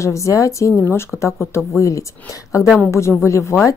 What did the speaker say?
Взять и немножко так вот вылить. Когда мы будем выливать,